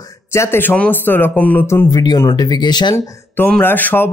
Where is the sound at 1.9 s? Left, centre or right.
Left.